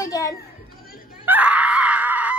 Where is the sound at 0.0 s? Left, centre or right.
Centre.